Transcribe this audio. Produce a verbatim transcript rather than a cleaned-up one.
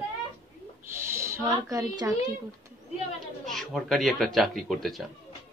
সরকারি চাকরি করতে। সরকারি একটা চাকরি করতে চান।